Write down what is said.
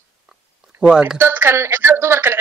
Dadkan dumarkan.